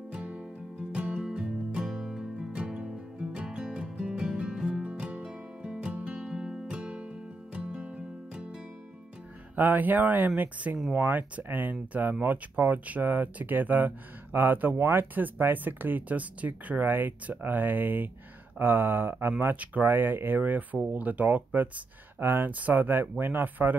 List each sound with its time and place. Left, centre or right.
0.1 s music: right
9.6 s speech: right
14.3 s a sound: right
15.1 s speech: right
18.6 s a sound: right
19.5 s speech: right
19.8 s speech: right
22.5 s speech: right